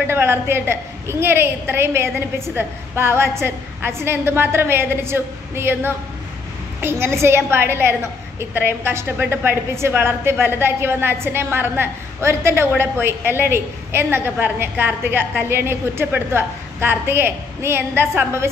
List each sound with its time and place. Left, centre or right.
0.0 s a woman's voice: right